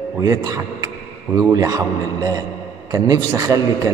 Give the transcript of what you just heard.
ويضحك ويقول يا حول الله، كان نفسي اخلي.